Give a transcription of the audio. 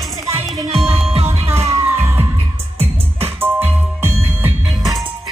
Sekali dengan mahkota.